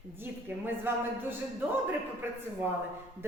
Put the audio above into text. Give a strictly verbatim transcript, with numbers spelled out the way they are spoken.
Дітки, ми з вами дуже добре попрацювали.